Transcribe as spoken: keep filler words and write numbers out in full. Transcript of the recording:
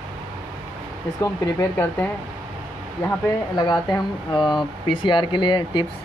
इसको हम प्रिपेयर करते हैं। यहाँ पे लगाते हैं हम P C R के लिए टिप्स।